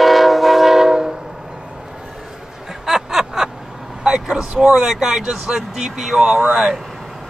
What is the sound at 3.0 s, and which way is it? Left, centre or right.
Vehicle, centre.